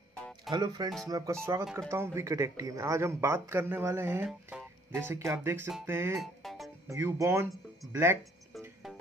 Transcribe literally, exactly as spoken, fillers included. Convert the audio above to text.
Hello friends, मैं आपका स्वागत करता हूं VK take team में। आज हम बात करने वाले हैं, जैसे कि आप देख सकते हैं, यूबॉन ब्लैक।